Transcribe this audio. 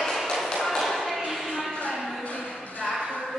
If this posture is getting too much, I'm moving backwards.